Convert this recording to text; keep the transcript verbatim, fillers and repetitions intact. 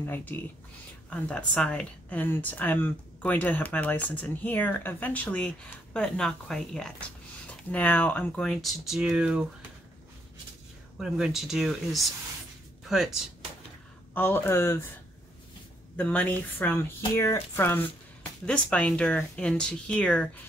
I D on that side. And I'm going to have my license in here eventually, but not quite yet. Now I'm going to do, what I'm going to do is put all of the money from here, from this binder into here.